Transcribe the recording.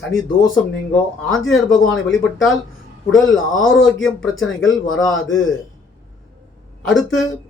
சனி தோஷம் நீங்கும். ஆஞ்சநேயர் பகவானை வழிபட்டால் உடல் ஆரோக்கியம் பிரச்சனைகள் வராது. அடுத்து